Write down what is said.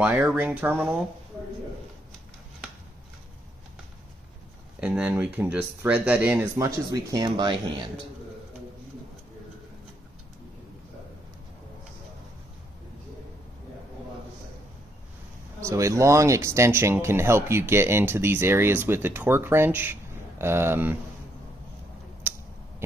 Wire ring terminal. And then we can just thread that in as much as we can by hand. So a long extension can help you get into these areas with a torque wrench.